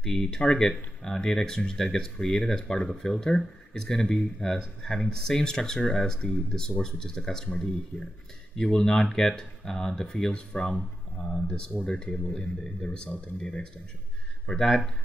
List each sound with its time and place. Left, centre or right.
0.0 s speech: centre
7.9 s speech: left
8.5 s speech: centre